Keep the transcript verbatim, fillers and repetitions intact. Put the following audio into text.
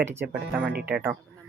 പരിചയപ്പെടുത്താൻ വേണ്ടിയിട്ടാട്ടോ.